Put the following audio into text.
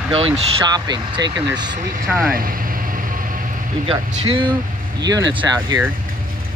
Going shopping, taking their sweet time. We've got two units out here.